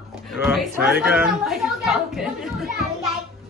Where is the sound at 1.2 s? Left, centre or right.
Centre.